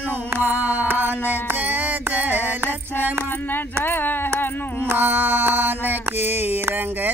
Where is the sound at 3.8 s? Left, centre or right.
Left.